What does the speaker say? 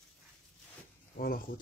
Voilà خوتي.